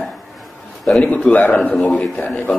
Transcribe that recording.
Dan ini kudu leren semua wiridane. Kon.